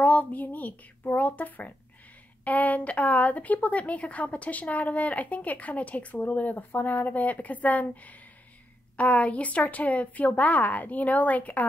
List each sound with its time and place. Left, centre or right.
0.0 s speech: left